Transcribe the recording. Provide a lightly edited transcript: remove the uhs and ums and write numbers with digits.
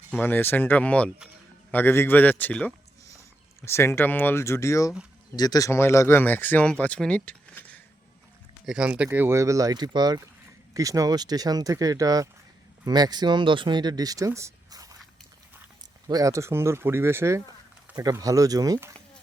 মানে সেন্ট্রাম মল, আগে বিগ বাজার ছিল, সেন্ট্রাম মল, জুডিও যেতে সময় লাগবে ম্যাক্সিমাম 5 মিনিট। এখান থেকে Wavell IT park, Krishnanagar station থেকে এটা ম্যাক্সিমাম 10 মিনিটের ডিস্টেন্স। তো এত সুন্দর পরিবেশে একটা ভালো জমি।